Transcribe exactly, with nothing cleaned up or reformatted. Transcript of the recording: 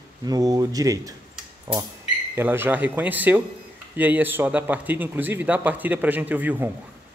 no direito. Ó, ela já reconheceu e aí é só dar partida, inclusive dá partida pra gente ouvir o ronco.